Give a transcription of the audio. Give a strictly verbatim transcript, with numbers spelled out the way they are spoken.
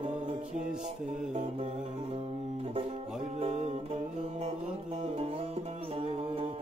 İstemem ayrılığın adını.